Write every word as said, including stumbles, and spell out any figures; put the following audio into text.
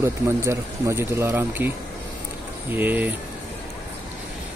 मंज़र मस्जिदुल हराम की ये।